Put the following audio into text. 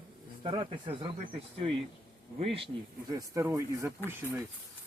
Старатися зробити з цієї вишні, вже старої і запущеної,